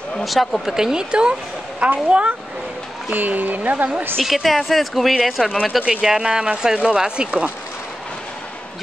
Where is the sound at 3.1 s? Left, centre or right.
Right.